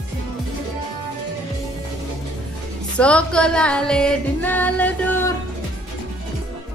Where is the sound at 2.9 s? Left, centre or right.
Centre.